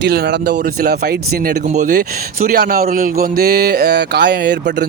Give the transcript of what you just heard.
நடந்த ஒரு சில ஃபைட் சீன் எடுக்கும்போது சூர்யா அண்ணா அவர்களுக்கு வந்து காயம் ஏற்பட்டிருந்துச்சு.